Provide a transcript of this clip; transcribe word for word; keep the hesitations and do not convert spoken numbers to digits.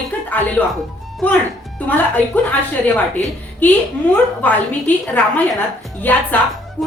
ऐकत आलेलो आहोत. पण तुम्हाला ऐकून आश्चर्य वाटेल की मूळ वाल्मिकी रामायणात याचा.